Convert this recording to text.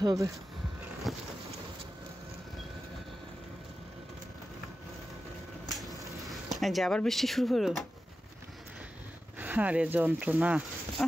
হবে। এই যে আবার বৃষ্টি শুরু হলো, আরে যন্ত্রণা।